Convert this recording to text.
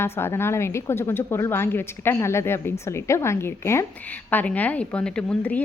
So அதனால் வேண்டி கொஞ்சம் கொஞ்சம் பொருள் வாங்கி வச்சுக்கிட்டா நல்லது அப்படின்னு சொல்லிட்டு வாங்கியிருக்கேன். பாருங்கள், இப்போ வந்துட்டு முந்திரி.